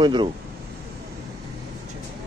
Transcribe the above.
Мой друг.